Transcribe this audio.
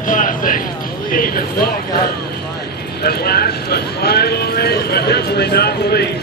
Classic, David Walker. And last but finally, but definitely not least,